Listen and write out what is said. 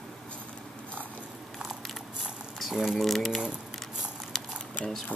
See, I'm moving it, and it's